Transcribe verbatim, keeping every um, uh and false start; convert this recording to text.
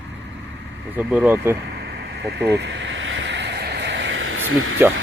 Забирати ото от сміття.